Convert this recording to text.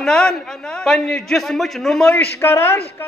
انان، پننہِ جسمٕچ نُمٲیش کران۔